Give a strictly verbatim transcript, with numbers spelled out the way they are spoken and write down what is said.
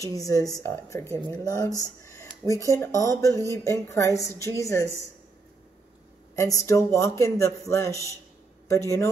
Jesus, uh, forgive me, loves. We can all believe in Christ Jesus and still walk in the flesh. But you know